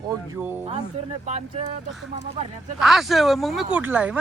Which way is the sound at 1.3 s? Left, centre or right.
Right.